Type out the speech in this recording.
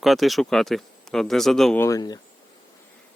Шукати і шукати. Одне задоволення.